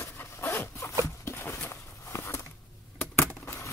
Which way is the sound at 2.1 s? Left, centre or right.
Left.